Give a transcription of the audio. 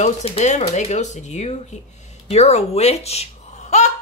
Ghosted them or they ghosted you. You're a witch.